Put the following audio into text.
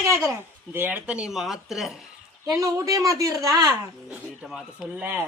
கேக்குறேன். இந்த இடத்த நீ மாத்துற. என்ன ஊட்டையே மாத்திடுறதா? நீ வீட்டை மாத்த சொல்ல.